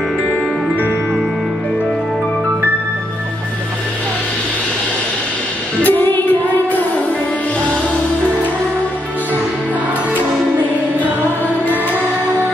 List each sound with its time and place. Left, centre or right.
5.9 s music: left